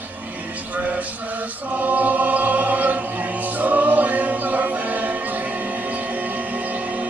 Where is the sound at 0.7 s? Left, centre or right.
Right.